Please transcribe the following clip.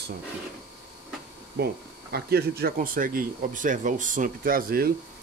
Sump. Bom, aqui a gente já consegue observar o sump traseiro.